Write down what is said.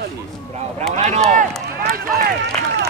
Bravo, bravo, Nano!